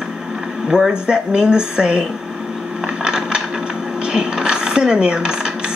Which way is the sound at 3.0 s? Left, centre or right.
Right.